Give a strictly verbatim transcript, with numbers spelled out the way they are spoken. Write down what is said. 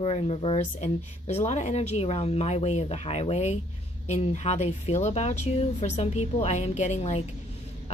In reverse, and there's a lot of energy around my way or the highway in how they feel about you. For some people, I am getting like